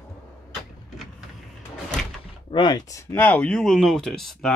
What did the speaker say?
Right, now you will notice that